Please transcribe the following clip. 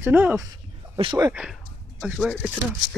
It's enough. I swear. I swear it's enough.